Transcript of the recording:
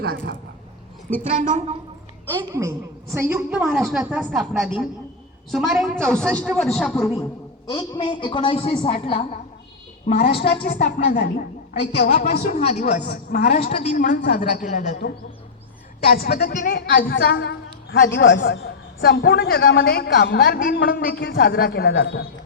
गाथा. मित्रांनो, 1 मे संयुक्त महाराष्ट्राचा स्थापना दिन. सुमारे 64 वर्षापूर्वी 1 मे 1960ला महाराष्ट्राची स्थापना झाली आणि तेव्हापासून हा दिवस महाराष्ट्र दिन म्हणून साजरा केला जातो. त्याच पद्धतीने आजचा हा दिवस संपूर्ण जगामध्ये कामगार दिन म्हणून देखील साजरा केला जातो.